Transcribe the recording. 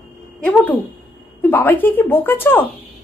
এ বটু, তুমি বাবাইকে কি বকেছো?